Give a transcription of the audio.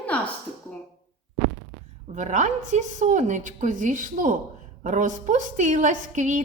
Гімнастику. Вранці сонечко зійшло, розпустилась квітка.